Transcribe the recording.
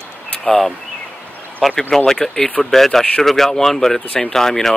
A lot of people don't like 8-foot beds. I should have got one, but at the same time, you know,